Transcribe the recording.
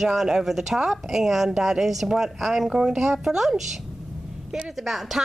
Over the top, and that is what I'm going to have for lunch. It is about time.